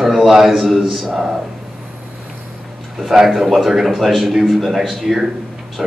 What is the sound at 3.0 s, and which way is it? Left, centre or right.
A man's voice, centre.